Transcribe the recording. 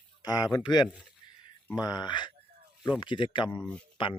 พาเพื่อนๆ มา ร่วมกิจกรรมปั่น